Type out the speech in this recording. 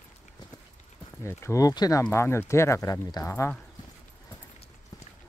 예, 툭 튀어나온 마늘 대라 그럽니다.